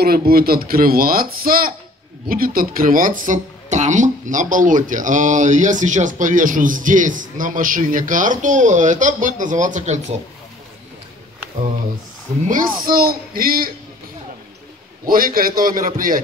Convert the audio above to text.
Будет открываться там, на болоте. Я сейчас повешу здесь на машине карту. Это будет называться кольцо. Смысл и логика этого мероприятия.